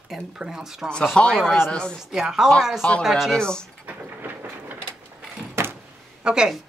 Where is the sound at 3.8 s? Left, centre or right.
Right.